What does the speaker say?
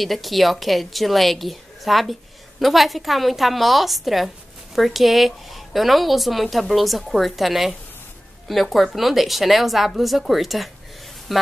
Aqui, ó, que é de leg, sabe? Não vai ficar muita amostra, porque eu não uso muita blusa curta, né? Meu corpo não deixa, né, usar a blusa curta.